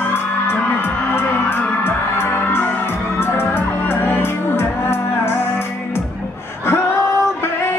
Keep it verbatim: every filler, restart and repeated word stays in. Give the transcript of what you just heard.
ต้องไม่หาเรื่องเข้ามา ได้ Oh baby.